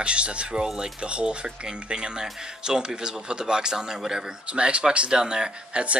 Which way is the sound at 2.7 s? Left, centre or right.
Centre.